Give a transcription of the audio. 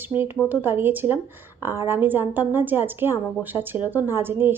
Minute মতো দাঁড়িয়েছিলাম। আর আমি জানতাম না যে আজকে আমাবস্যা ছিল, তো না জেনে।